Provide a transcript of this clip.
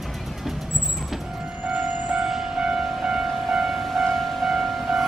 (no speech)